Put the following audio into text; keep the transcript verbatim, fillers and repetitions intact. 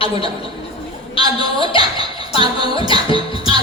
Agoda, Agoda, pagoda.